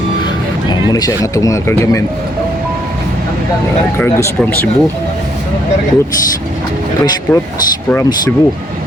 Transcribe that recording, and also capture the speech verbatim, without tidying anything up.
Uh, muna siya ang atong mga kargament. Uh, cargos from Cebu. Fruits, fresh fruits from Cebu.